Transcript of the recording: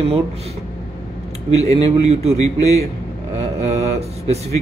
Mode will enable you to replay specific.